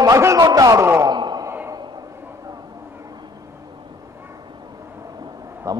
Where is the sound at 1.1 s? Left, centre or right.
Right.